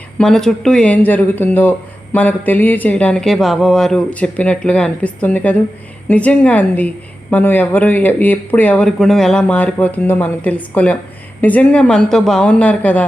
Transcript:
మన చుట్టూ ఏం జరుగుతుందో మనకు తెలియచేయడానికే బాబావారు చెప్పినట్లుగా అనిపిస్తుంది కదూ. నిజంగా అంది, మనం ఎప్పుడు ఎవరి గుణం ఎలా మారిపోతుందో మనం తెలుసుకోలేం. నిజంగా మనతో బాగున్నారు కదా.